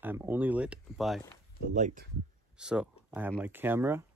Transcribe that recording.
I'm only lit by the light. So I have my camera.